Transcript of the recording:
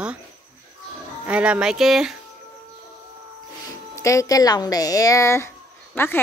Đây là mấy cái lồng để bắt heo.